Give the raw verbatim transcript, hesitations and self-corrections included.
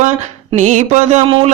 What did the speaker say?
నీ పదముల.